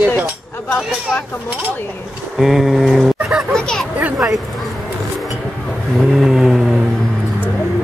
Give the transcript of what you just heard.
About the guacamole. Look at. Here's my.